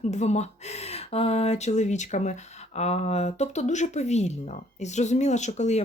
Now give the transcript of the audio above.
Двома чоловічками. Тобто дуже повільно. І зрозуміло, що коли я